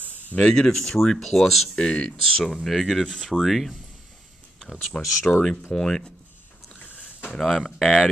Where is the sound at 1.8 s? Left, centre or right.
Centre.